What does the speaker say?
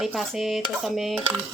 પાસે તો તમે ઘી.